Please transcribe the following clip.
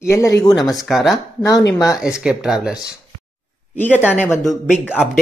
ಎಲ್ಲರಿಗೂ ನಮಸ್ಕಾರ. ನಾವು ನಿಮ್ಮ ಎಸ್ಕೇಪ್ ಟ್ರಾವೆಲರ್ಸ್. ಈಗ ತಾನೇ ಒಂದು ಬಿಗ್ ಅಪ್ಡೇಟ್.